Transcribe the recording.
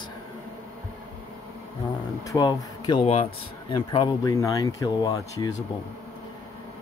12 kilowatts and probably 9 kilowatts usable.